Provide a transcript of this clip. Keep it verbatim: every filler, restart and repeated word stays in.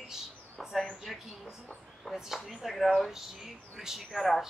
Saindo dia quinze, desses trinta graus de Vrishchika Rashi.